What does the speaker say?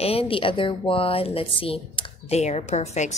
And the other one, let's see, there, perfect.